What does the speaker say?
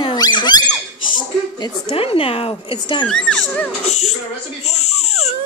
It's done now. It's done. You gonna arrest me for?